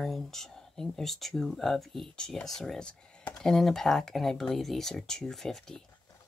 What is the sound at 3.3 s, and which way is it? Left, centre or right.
Speech, centre.